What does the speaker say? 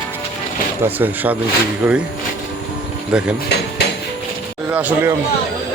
তো আজকে সারাদিন কী কী করি দেখেন। আসলে।